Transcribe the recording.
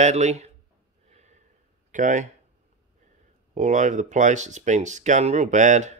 Badly. Okay, all over the place. It's been scun real bad.